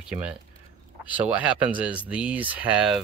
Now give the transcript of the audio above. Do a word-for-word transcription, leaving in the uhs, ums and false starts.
Document. So what happens is these have